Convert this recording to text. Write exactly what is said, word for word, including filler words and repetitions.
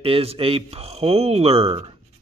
Is a polar.